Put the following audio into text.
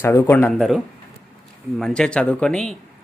చదువుకోండి అందరూ, మంచిగా చదువుకొని.